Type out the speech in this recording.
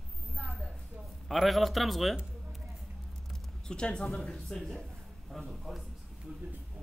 Arrayға лақтырамыз ғой, иә? Случайный сандарды кіргізіп тастаймыз, иә? Рандом қалай істейміз?